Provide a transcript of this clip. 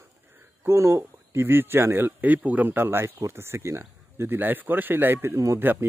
কোনো TV channel এই প্রোগ্রামটা লাইভ করতেছে কিনা। যদি লাইভ করে সেই লাইভের মধ্যে আপনি